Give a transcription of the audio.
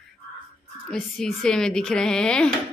इस शीशे में दिख रहे हैं।